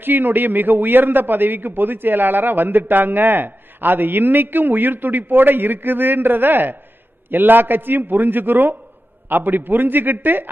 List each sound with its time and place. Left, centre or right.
0.0 s a man's voice: right